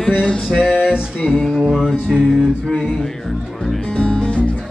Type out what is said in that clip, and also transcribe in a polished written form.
Testing 1, 2, 3.